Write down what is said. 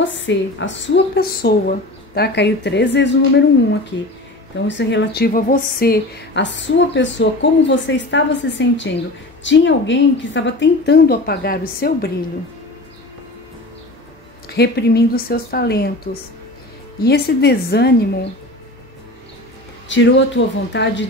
Você, a sua pessoa, tá? Caiu 3 vezes o número 1 aqui. Então, isso é relativo a você, a sua pessoa, como você estava se sentindo. Tinha alguém que estava tentando apagar o seu brilho, reprimindo os seus talentos. E esse desânimo tirou a tua vontade.